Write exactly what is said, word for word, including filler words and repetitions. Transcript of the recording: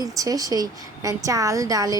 দিচ্ছে সেই চাল ডালের।